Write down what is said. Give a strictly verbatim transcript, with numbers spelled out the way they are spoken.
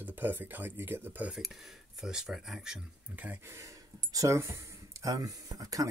To the perfect height, you get the perfect first fret action. Okay, so um, I've kind of